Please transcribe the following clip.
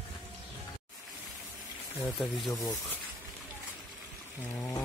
Это видеоблог.